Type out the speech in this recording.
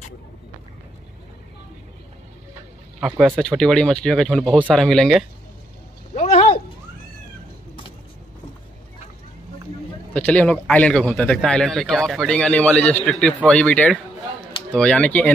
आपको ऐसे छोटी बड़ी मछलियों के झुंड बहुत सारे मिलेंगे। तो चलिए हम लोग आइलैंड को घूमते हैं, देखते हैं आइलैंड पे क्या क्या। Feeding animal is strictly prohibited, तो यानी कि।